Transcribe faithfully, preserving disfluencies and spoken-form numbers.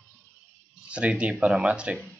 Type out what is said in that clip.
three D parametric.